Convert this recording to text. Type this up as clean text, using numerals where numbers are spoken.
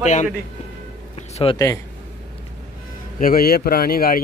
पे हम सोते हैं। देखो ये पुरानी गाड़ियाँ।